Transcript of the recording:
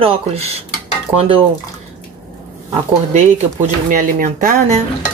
Brócolis. Quando eu acordei, que eu pude me alimentar, né?